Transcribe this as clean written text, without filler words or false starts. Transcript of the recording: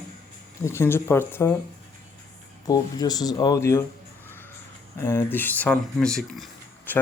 İkinci partta bu biliyorsunuz audio, dijital müzik.